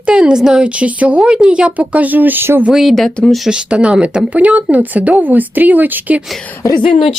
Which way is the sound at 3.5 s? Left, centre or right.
Centre.